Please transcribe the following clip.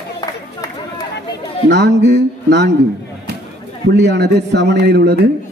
4-4 புள்ளியானது சமநிலையில் உள்ளது.